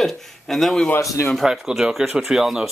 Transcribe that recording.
And then we watched the new Impractical Jokers, which we all know.